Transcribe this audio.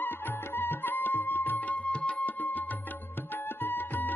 (no speech)